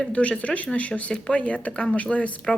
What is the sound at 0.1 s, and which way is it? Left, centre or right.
Speech, left.